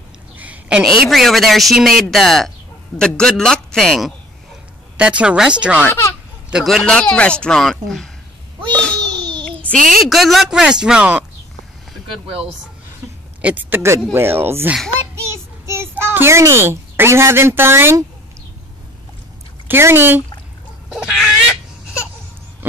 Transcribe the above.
And Avery over there, she made the good luck thing. That's her restaurant. The Good Luck Restaurant. Wee. See? Good Luck Restaurant. The Goodwills. It's the Goodwills. What is this? Kearney, are you having fun? Kearney.